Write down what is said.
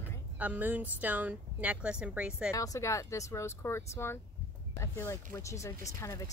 A moonstone necklace and bracelet. I also got this rose quartz one. I feel like witches are just kind of